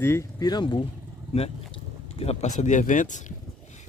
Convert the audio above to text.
De Pirambu, né? A praça de eventos.